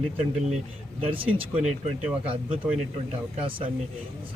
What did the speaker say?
తల్లిదండ్రుల్ని దర్శించుకునేటువంటి ఒక అద్భుతమైనటువంటి అవకాశాన్ని.